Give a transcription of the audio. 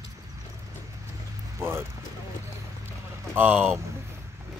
But